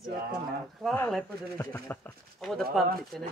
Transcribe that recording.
Hvala lepo, doviđenja. Ovo da pamtite, ne.